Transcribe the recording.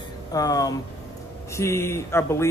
He, I believe,